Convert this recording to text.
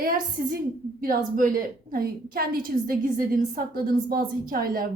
Eğer sizin biraz böyle hani kendi içinizde gizlediğiniz, sakladığınız bazı hikayeler